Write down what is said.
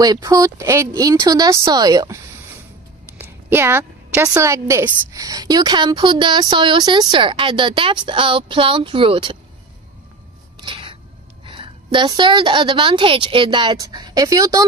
We put it into the soil. Yeah, just like this. You can put the soil sensor at the depth of plant root. The third advantage is that if you don't